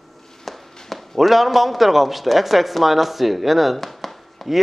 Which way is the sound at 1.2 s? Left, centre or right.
Centre.